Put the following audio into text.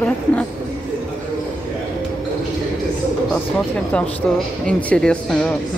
Обратно. Посмотрим там, что интересного.